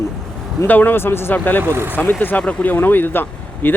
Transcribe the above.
இந்த உணவை சமைச்சு சாப்பிட்டாலே போதும். சமைத்து சாப்பிடக்கூடிய உணவு இதுதான். இதை.